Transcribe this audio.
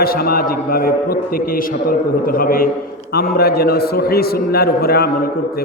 সামাজিকভাবে প্রত্যেকেই সতর্ক হতে হবে। আমরা যেন সহিহ সুন্নাহর উপরে আমল করতে।